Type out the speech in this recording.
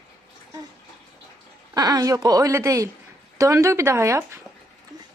Aa, yok, o öyle değil. Döndür, bir daha yap.